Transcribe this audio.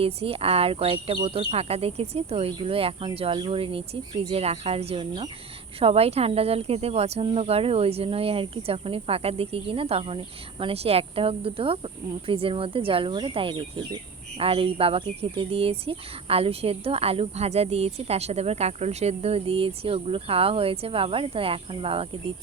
দিয়েছি, আর কয়েকটা বোতল ফাঁকা দেখেছি, তো ওইগুলো এখন জল ভরে নিচ্ছি ফ্রিজে রাখার জন্য। সবাই ঠান্ডা জল খেতে পছন্দ করে, ওই জন্যই আর কি যখনই ফাঁকা দেখি কিনা তখনই, মানে সে একটা হোক দুটো হোক, ফ্রিজের মধ্যে জল ভরে তাই রেখে দিই। আর এই বাবাকে খেতে দিয়েছি আলু সেদ্ধ, আলু ভাজা দিয়েছি, তার সাথে আবার কাঁকরোল সেদ্ধও দিয়েছি, ওগুলো খাওয়া হয়েছে বাবার। তো এখন বাবাকে দিচ্ছি।